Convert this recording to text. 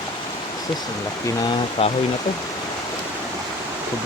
Sus, ang laki na kahoy na to.